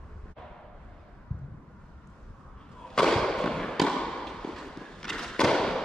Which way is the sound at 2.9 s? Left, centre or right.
Centre.